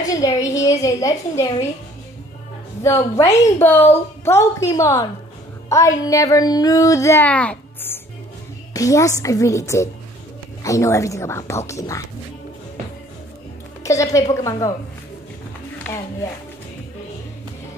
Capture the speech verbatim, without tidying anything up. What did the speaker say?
Legendary, he is a legendary, the Rainbow Pokemon. I never knew that. P S I really did. I know everything about Pokemon. Because I play Pokemon Go. And yeah.